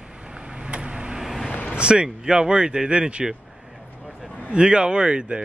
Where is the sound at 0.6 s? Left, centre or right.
Right.